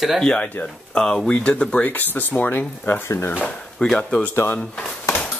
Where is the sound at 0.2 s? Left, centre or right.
Centre.